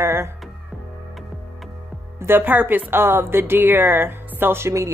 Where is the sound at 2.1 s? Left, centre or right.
Right.